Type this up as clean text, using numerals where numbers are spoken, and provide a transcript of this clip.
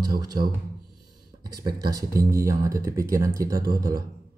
Jauh-jauh ekspektasi tinggi yang ada di pikiran kita tuh adalah